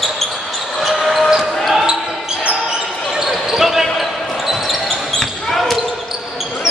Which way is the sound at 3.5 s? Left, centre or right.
Centre.